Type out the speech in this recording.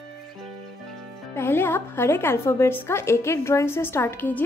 पहले आप हर एक अल्फ़ाबेट्स का एक एक ड्राइंग से स्टार्ट कीजिए।